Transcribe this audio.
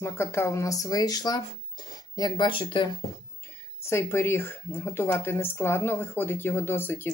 Смакота у нас вийшла. Як бачите, цей пиріг готувати нескладно, виходить його досить і